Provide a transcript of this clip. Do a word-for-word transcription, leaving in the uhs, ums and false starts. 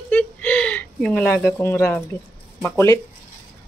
Yung alaga kong rabbit. Makulit.